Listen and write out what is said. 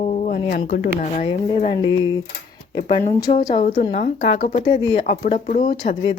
అని అనుకుంటున్నారా? ఏం లేదండి, ఎప్పటి నుంచో చదువుతున్నా, కాకపోతే అది అప్పుడప్పుడు చదివే.